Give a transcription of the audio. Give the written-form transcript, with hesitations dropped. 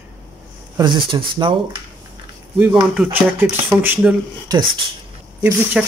Resistance. Now we want to check its functional test. If we check